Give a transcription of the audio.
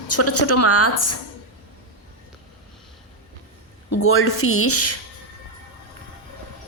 ছোট ছোট মাছ, gold fish.